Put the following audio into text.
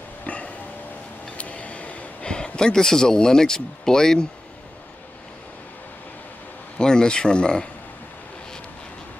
I think this is a Lenox blade. I learned this from